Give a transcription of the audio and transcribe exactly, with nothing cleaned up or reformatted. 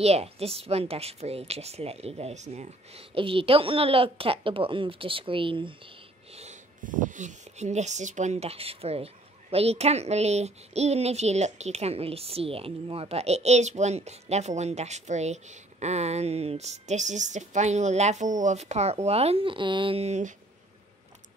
Yeah, this is one dash three, just to let you guys know. If you don't want to look at the bottom of the screen, and this is one dash three. Well, you can't really, even if you look, you can't really see it anymore. But it is one level one dash three, and this is the final level of part one, and.